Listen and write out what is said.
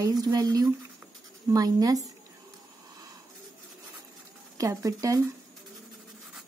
Value minus capital.